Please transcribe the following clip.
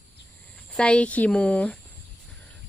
ใส่ขี้หมู